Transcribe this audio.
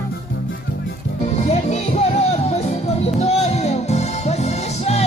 Який город без помідорів? Поспішай.